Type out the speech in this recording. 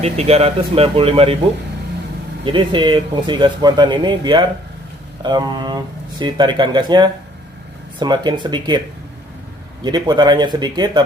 Di 395.000. Jadi si fungsi gas spontan ini biar si tarikan gasnya semakin sedikit. Jadi putarannya sedikit.